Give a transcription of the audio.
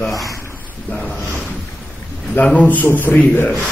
da non soffrire.